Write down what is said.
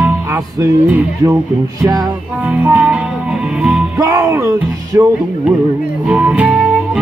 I say jump and shout, gonna show the world.